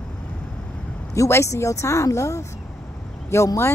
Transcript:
You wasting your time, love. Your money.